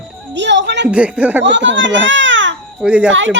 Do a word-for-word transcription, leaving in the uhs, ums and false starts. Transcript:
দিয়ে ওখানে দেখতে থাকো তোমরা, ওই যে যাচ্ছে।